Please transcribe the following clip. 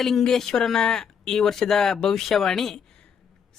ಲಿಂಗೇಶ್ವರನ ಈ ವರ್ಷದ ಭವಿಷ್ಯವಾಣಿ.